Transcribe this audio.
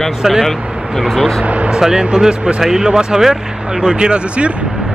Sale. Canal de los dos. Sale, entonces pues ahí lo vas a ver. ¿Algo que quieras decir?